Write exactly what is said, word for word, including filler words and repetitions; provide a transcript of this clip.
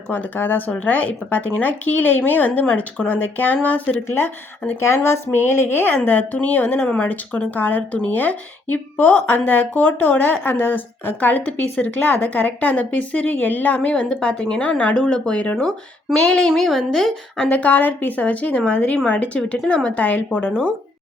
இருக்கும், அதுக்காக தான் சொல்கிறேன். இப்போ பார்த்தீங்கன்னா கீழேயுமே வந்து மடிச்சுக்கணும். அந்த கேன்வாஸ் இருக்குல்ல, அந்த கேன்வாஸ் மேலேயே அந்த துணியை வந்து நம்ம மடிச்சுக்கணும், காலர் துணியை. இப்போது அந்த கோட்டோட அந்த கழுத்து பீஸ் இருக்குல்ல, அதை கரெக்டாக அந்த பிசுறு எல்லாமே வந்து பார்த்திங்கன்னா நடுவில் போயிடணும். மேலேயுமே வந்து அந்த காலர் பீஸை வச்சு இந்த மாதிரி மடித்து விட்டுட்டு நம்ம தையல் போடணும்.